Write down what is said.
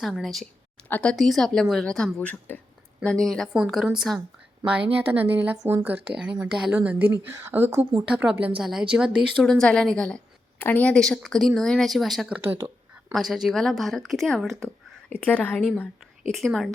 सांगण्याची. आता तीच आपल्या मुलाला थांबवू शकते. नंदिनीला फोन करून सांग. मानिनी आता नंदिनीला फोन करते आणि म्हणते, हॅलो नंदिनी, अगं खूप मोठा प्रॉब्लेम झाला आहे. जीवा देश सोडून जायला निघाला आहे आणि या देशात कधी न येण्याची भाषा करतोय तो. माझ्या जीवाला भारत किती आवडतो, इथलं राहणीमान, इथली माणसं.